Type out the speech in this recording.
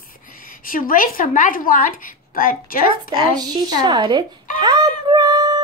She waved her magic wand, but just as she shouted, Abra!